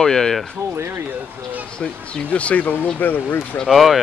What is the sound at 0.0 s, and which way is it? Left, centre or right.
Speech, centre.